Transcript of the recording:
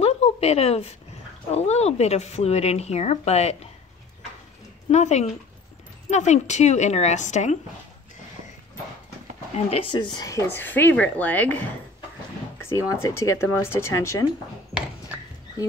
Little bit of fluid in here, but nothing too interesting. And this is his favorite leg because he wants it to get the most attention. You